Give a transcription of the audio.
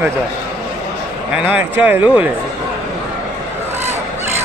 مجال. يعني هاي الحكاية الأولى.